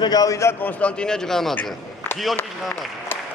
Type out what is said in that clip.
გავიდა კონსტანტინე ჯღამაძე. გიორგი ჯღამაძე.